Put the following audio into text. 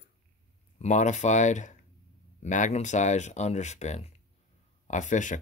Modified magnum size underspin. I fish a